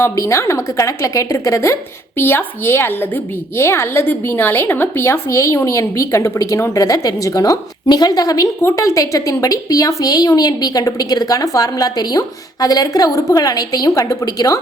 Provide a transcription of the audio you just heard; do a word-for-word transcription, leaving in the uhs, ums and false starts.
அப்படின்னா நமக்கு கணக்கில் கேட்டிருக்கிறது பி ஆஃப் ஏ அல்லது பி. ஏ அல்லது பினாலே நம்ம P of A union B கண்டுபிடிக்கணுன்றதை தெரிஞ்சுக்கணும். நிகழ்தகவின் கூட்டல் தேற்றத்தின்படி P of A union B கண்டுபிடிக்கிறதுக்கான formula தெரியும். அதில் இருக்கிற உறுப்புகள் அனைத்தையும் கண்டுபிடிக்கிறோம்.